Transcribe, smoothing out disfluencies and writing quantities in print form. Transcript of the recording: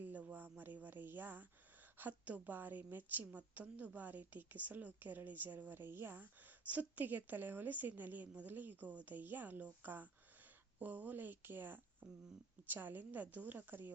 ನಿಲ್ಲುವ ಮರೆವರಯ್ಯ. 10 ಬಾರಿ ಮೆಚ್ಚಿ ಮತ್ತೊಂದು ಬಾರಿ ಟೀಕಿಸಲು ಕೆರಳಿ ಜರುವರಯ್ಯ. ಸುತ್ತಿಗೆ ತಲೆ ಹೊಲಿಸಿ ನಲಿ ಮೊದಲಿಗೋದಯ್ಯ ಲೋಕ. ಓಲೈಕೆಯ ಚಾಲಿಂದ ದೂರ ಕರೆಯುವ.